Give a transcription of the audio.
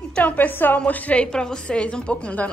Então, pessoal, mostrei pra vocês um pouquinho da